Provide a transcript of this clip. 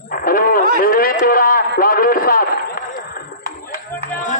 Hello, मेरवी 13, वाघरूड 7.